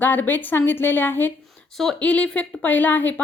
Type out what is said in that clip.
Garbage सांगितलेले आहेत. So ill effect पहिला आहे.